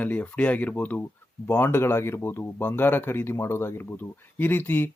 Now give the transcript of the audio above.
FD ಆಗಿರ್ಬೋದು, ಬಾಂಡ್ಗಳಾಗಿರ್ಬೋದು, ಬಂಗಾರ ಖರೀದಿ ಮಾಡೋದಾಗಿರ್ಬೋದು, ಈ ರೀತಿ.